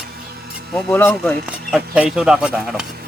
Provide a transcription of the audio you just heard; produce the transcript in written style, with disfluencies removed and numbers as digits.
હું બોલો, હું કહ્યું? 2800 રાખો તા, હેડો.